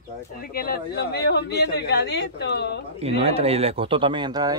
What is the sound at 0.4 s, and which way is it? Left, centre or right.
Speech, left.